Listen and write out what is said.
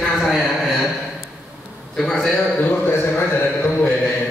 Saya ya. Cuma saya dulu waktu SMA jarang ketemu ya kayaknya.